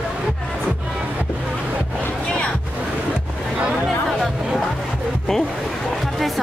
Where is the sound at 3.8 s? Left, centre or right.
Centre.